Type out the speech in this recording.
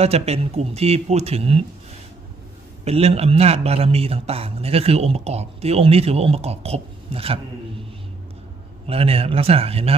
ก็จะเป็นกลุ่มที่พูดถึง เป็นเรื่องอำนาจบารมีต่างๆนี่ก็คือองค์ประกอบที่องค์นี้ถือว่าองค์ประกอบครบนะครับ แล้วเนี่ยลักษณะเห็นไหมครับ